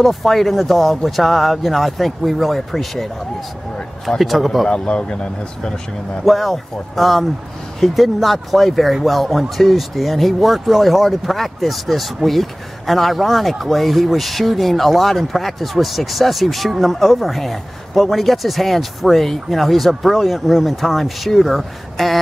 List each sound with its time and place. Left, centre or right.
0.0 s speech: centre
4.2 s speech: centre
4.6 s speech: centre
6.2 s speech: centre